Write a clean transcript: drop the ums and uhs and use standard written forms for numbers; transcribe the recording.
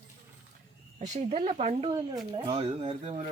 പക്ഷെ ഇതല്ലേ പണ്ട് മുതലുള്ള. ആ, ഇത് നേരത്തെ.